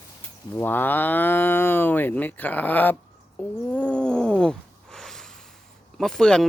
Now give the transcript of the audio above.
ว้าว เห็นไหมครับ โอ้ มะเฟือง